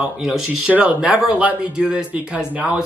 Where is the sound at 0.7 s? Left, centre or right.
Centre.